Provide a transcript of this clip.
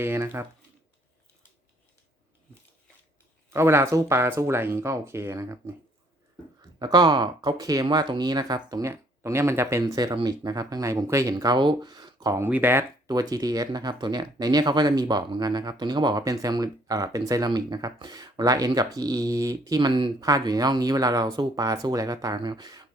นะครับ ก็เวลาสู้ปลาสู้อะไรอย่างนี้ก็โอเคนะครับนี่ แล้วก็เขาเคลมว่าตรงนี้นะครับ ตรงเนี้ยมันจะเป็นเซรามิกนะครับ ข้างในผมเคยเห็นเขาของ v b a t ตัว GTS นะครับ ตัวเนี้ยในเนี้ยเขาก็จะมีบอกเหมือนกันนะครับ ตรงนี้เขาบอกว่าเป็นเซรามิกนะครับ เวลา N กับ PE ที่มันพาดอยู่ในร่องนี้เวลาเราสู้ปลาสู้อะไรก็ตามนะครับ